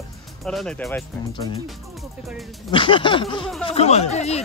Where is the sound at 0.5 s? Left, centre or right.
Centre.